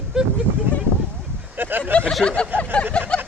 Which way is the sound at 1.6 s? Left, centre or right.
Right.